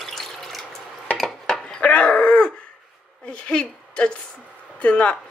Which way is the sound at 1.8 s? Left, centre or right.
Centre.